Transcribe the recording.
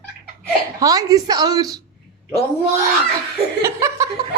Hangisi ağır? Allah!